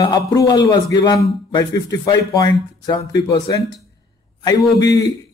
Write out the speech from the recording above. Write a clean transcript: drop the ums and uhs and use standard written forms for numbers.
Approval was given by 55.73%. IOB